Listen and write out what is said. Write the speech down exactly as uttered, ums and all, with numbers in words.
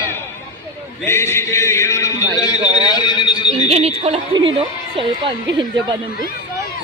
ದೇಶಕ್ಕೆ ಏನಾದ್ರು ತೊಂದರೆ ಆಯ್ತಂದ್ರೆ ಯಾರು ನಿಲ್ಲಿಸುತ್ತೀರಿ? ಹಿಂಗೆ ನಿಂತ್ಕೊಳತ್ತಿ ನೀನು, ಸ್ವಲ್ಪ ಹಂಗೆ ಹಿಂದೆ ಬಾ ನಂದು.